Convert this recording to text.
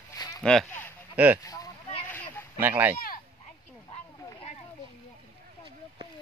ណាកន្លែង។